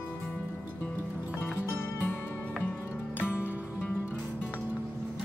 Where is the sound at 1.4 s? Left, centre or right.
Left.